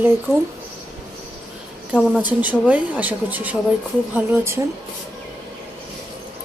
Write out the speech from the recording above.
আলাইকুম। কেমন আছেন সবাই? আশা করছি সবাই খুব ভালো আছেন।